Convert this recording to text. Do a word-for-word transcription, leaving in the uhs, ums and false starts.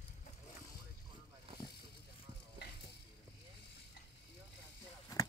Ja mogu reći konobarima da to bude malo obilnije. I onda cijela.